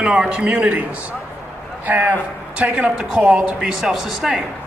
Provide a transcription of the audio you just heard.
In our communities have taken up the call to be self-sustained.